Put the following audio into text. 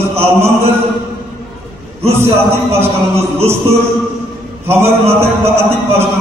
Almandır. Rusya Atik Başkanımız Rus'tur. Kamerun Atik Başkanı.